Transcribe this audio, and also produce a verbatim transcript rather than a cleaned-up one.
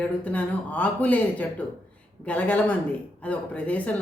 అడుగుతున్నాను, ఆకు లేని చెట్టు గలగలమంది, అది ఒక ప్రదేశంలో.